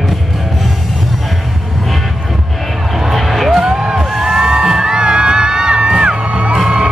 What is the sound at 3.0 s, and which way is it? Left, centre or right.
Music, centre.